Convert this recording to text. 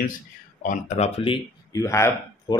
On roughly you have 4.